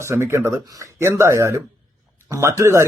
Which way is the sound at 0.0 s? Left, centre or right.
Right.